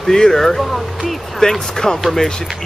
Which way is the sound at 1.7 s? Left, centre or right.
Left.